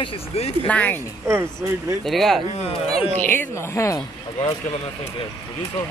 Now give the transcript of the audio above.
Isso daí? Nine. Eu sou inglês. Tá ligado? Inglês, mano. Agora aquela na frente é polícia ou